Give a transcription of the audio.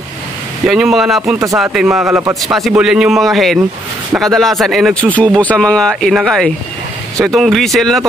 Yan yung mga napunta sa atin, mga kalapatids. Possible yan yung mga hen na kadalasan ay nagsusubo sa mga inakay. So itong grisel na to,